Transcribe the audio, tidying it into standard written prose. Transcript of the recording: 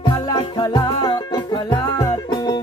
খালা খালা ও খালা।